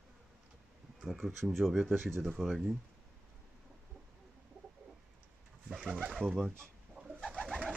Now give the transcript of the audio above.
Na krótszym dziobie też idzie do kolegi. Muszę odchować.